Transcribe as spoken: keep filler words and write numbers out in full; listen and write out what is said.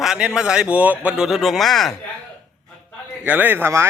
ระเน้นมาใส่บัวบรรดุทุดงมา ก็เลยถวาย